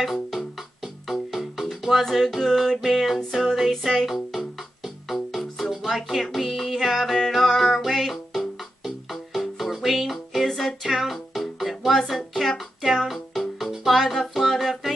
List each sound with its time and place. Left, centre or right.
0.0 s music: centre